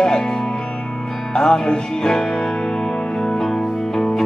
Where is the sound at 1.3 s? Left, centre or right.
Left.